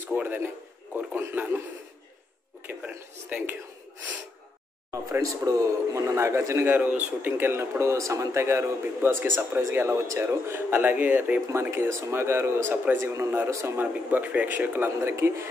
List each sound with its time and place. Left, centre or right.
0.0 s a sound: right
2.8 s a sound: centre
5.4 s a man's voice: right; by 11.4 s centre
11.5 s a man's voice: right
13.7 s speech: right
15.0 s a man's voice: right